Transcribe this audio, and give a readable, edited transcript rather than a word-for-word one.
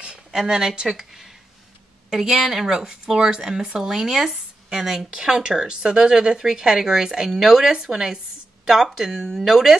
And then I took it again and wrote floors and miscellaneous, and then counters. So those are the three categories I noticed when I stopped and noticed.